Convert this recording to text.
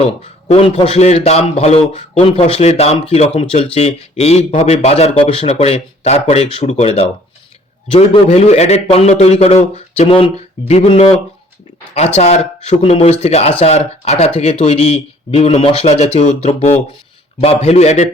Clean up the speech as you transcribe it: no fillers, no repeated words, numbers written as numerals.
কোন ফসলের দাম ভালো, কোন ফসলের দাম কী রকম চলছে, এইভাবে বাজার গবেষণা করে তারপরে শুরু করে দাও। জৈব ভ্যালু অ্যাডেড পণ্য তৈরি করো, যেমন বিভিন্ন আচার, শুকনো মরিচ থেকে আচার, আটা থেকে তৈরি বিভিন্ন মশলা জাতীয় দ্রব্য বা ভ্যালু অ্যাডেড।